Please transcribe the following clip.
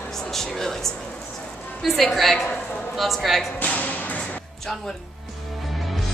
Since she really likes me. I'm gonna say Greg. Loves Greg. John Wooden.